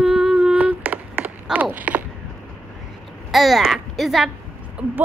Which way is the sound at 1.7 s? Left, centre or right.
Right.